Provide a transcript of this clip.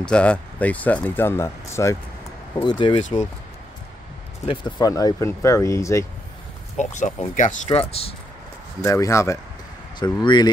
And they've certainly done that. So what we'll do is we'll lift the front open, very easy, pops up on gas struts, and there we have it. So really